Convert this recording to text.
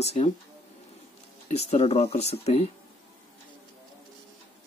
से हम इस तरह ड्रॉ कर सकते हैं।